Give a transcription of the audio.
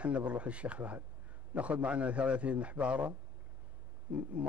إحنا بنروح للشيخ فهد، ناخذ معنا 30 حبارة.